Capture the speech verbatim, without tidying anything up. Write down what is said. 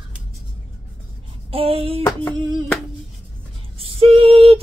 A, B, C,